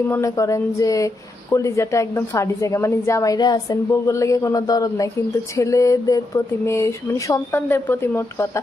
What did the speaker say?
মনে করেন যে কলিজাটা একদম ফাড়ি জায়গা, মানে জামাইরা আছেন বউগুর লেগে কোনো দরদ নাই, কিন্তু ছেলেদের প্রতি, মেয়ে মানে সন্তানদের প্রতি মোট কথা।